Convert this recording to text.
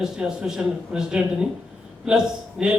Industry association ప్రెసిడెంట్ని, plus నేను.